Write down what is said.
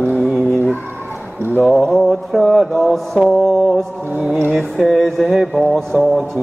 L'autre l'encens qui faisait bon sentir.